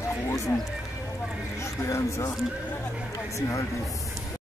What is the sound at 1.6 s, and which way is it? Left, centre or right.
Speech, left.